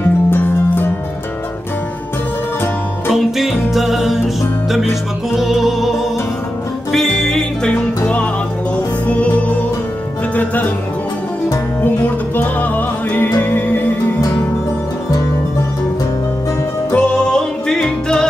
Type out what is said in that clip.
Com tintas da mesma cor, pintei um quadro louvor, retratando o amor de pai. Com tintas.